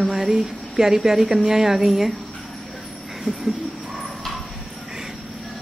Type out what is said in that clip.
हमारी प्यारी प्यारी कन्याएं आ गई हैं।